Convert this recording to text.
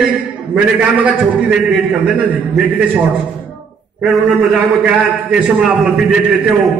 मैंने कहा, मैं छोटी डेट कर देना जी, make it short. फिर उन्होंने मजाक में कहा कि इस समय आप लंबी डेट लेते हो।